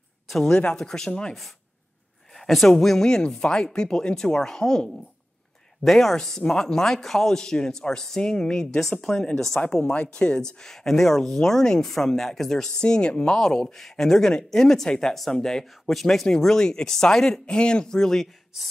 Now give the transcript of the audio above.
to live out the Christian life. And so when we invite people into our home, my college students are seeing me discipline and disciple my kids, and they are learning from that because they're seeing it modeled, and they're going to imitate that someday, which makes me really excited and really